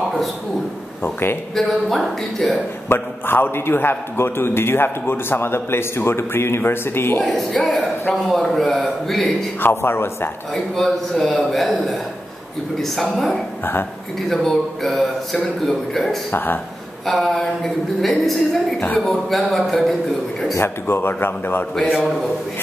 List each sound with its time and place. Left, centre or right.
1.0 s a man's voice: left
1.5 s a man's voice: centre
2.9 s a man's voice: left
7.2 s a man's voice: centre
9.6 s a man's voice: left
10.5 s a man's voice: centre
14.3 s a man's voice: centre
16.3 s a man's voice: left
17.0 s a man's voice: centre
20.5 s a man's voice: left